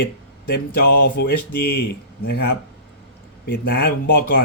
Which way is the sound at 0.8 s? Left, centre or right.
Left.